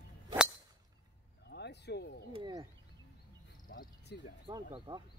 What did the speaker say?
ナイスショー。いいね。バッチリじゃないですか。バンカーか。